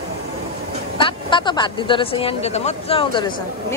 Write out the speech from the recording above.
तातो तातो भात दिँदो रहेछ यहाँनिर त, मजा आउँदो रहेछ।